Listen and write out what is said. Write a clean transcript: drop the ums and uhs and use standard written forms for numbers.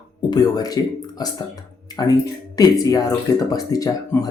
उपयोगाचे असतात आणि तेच या आरोग्य तपासणीच्या.